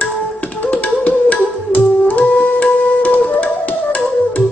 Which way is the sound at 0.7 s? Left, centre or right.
Left.